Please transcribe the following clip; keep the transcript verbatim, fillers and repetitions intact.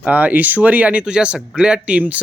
ईश्वरी आणि तुझ्या सगळ्या टीमचं.